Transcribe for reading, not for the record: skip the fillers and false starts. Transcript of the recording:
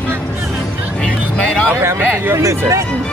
You just made all Okay, I'm going to send you a picture.